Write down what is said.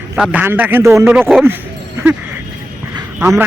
তার ধানটা কিন্তু অন্যরকম। আমরা।